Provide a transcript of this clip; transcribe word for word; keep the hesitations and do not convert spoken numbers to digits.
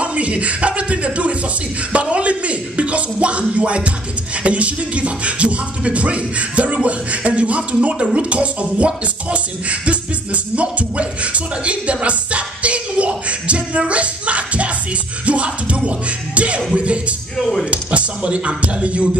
Me, everything they do is succeed, but only me, because one, you are a target and you shouldn't give up. You have to be praying very well, and you have to know the root cause of what is causing this business not to work, so that if there are certain what generational curses, you have to do what? Deal with it. Deal with it. But somebody, I'm telling you.